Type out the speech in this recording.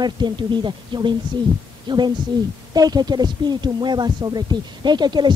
Muerte en tu vida. Yo vencí, yo vencí. Deja que el Espíritu mueva sobre ti. Deja que el